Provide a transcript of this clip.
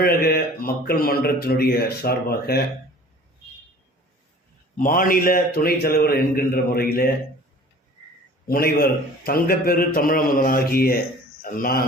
தமிழக மக்கள் மன்றத்தினுடைய சார்பாக மாநில துணைத் தலைவர் என்கின்ற முறையில் முனைவர் தங்கப்பெரு தமிழமுதனாகிய நான்.